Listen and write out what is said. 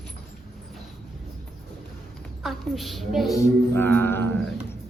65. Vay.